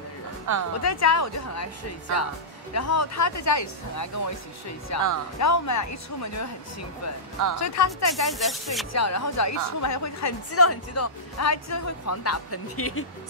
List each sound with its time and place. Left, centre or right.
0.5 s a woman's voice: right
0.8 s a woman's voice: left
7.5 s a woman's voice: left
8.1 s speech: centre
8.9 s a woman's voice: left